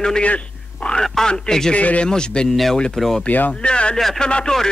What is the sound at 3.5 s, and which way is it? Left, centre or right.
Speech, left.